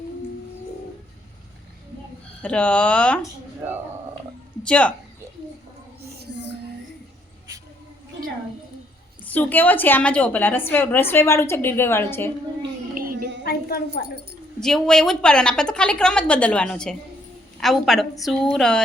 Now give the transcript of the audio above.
ર જ. શું કેવો છે આમાં? જો પેલા રસોઈ વાળું છે, દીર્ઘ વાળું છે? જેવું હોય એવું જ પાડવાનું. આપણે તો ખાલી ક્રમ જ બદલવાનો છે. આવું પાડો. સુરજ.